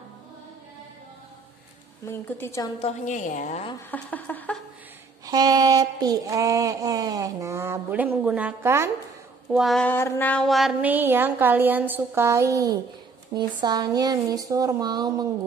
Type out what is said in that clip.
Mengikuti contohnya ya. Happy. Nah, boleh menggunakan warna-warni yang kalian sukai. Misalnya Miss Nur mau menggunakan